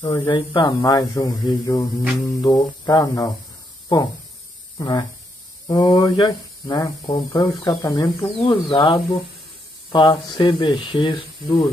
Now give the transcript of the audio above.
Hoje aí para mais um vídeo do canal. Bom, né? Hoje, né, comprei um escapamento usado para CBX.